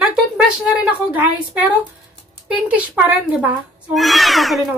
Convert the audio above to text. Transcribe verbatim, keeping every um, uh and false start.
Nag-toothbrush na rin ako, guys, pero pinkish pa rin, di ba? So, hindi siya totally.